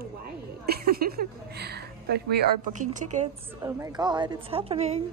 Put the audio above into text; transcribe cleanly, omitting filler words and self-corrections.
White. But we are booking tickets. Oh my god, it's happening.